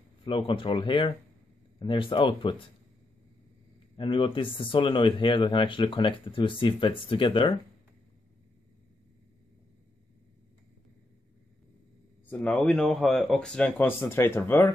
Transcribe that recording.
Flow control here, and here's the output. And we got this solenoid here that can actually connect the two sieve beds together. So now we know how an oxygen concentrator works.